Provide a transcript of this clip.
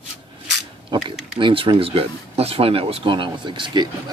Okay, mainspring is good. Let's find out what's going on with the escapement.